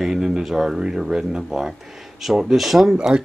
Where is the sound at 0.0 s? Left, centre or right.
Centre.